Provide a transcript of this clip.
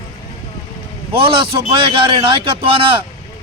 పూల సుబ్బయ్య గారి నాయకత్వాన.